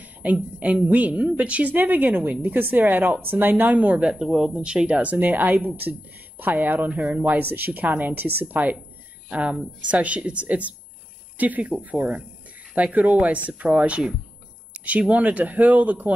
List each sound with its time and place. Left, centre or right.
0.0 s a woman's voice: right
4.0 s speech: centre